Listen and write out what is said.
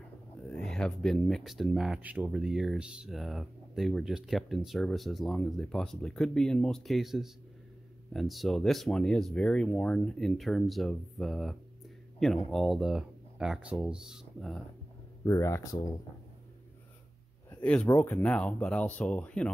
have been mixed and matched over the years. They were just kept in service as long as they possibly could be in most cases. And so this one is very worn in terms of, you know, all the axles, rear axle is broken now, but also, you know,